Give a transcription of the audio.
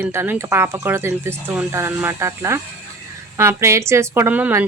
తింటాను, ఇంకా పాప కూడా తినిపిస్తూ ఉంటాను అనమాట. అట్లా ప్రేయర్ చేసుకోవడము.